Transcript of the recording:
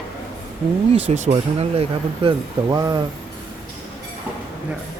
อุ้ยสวยๆ ทั้งนั้นเลยครับเพื่อนๆ แต่ว่า เนี่ย